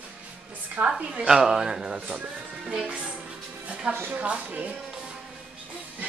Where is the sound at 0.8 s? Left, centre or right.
Right.